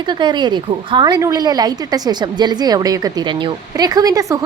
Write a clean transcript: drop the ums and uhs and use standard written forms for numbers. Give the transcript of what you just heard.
കയറിയ രഘു ഹാളിനുള്ളിലെ ലൈറ്റിട്ട ശേഷം ജലജയെ അവിടെയൊക്കെ തിരഞ്ഞു. രഘുവിന്റെ